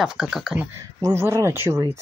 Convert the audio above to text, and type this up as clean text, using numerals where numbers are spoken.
Как она выворачивается.